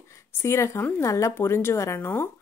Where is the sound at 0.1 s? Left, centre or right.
Left.